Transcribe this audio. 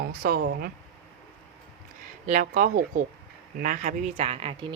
22 แล้วก็ 66 นะคะพี่ๆจ๋าอ่ะที่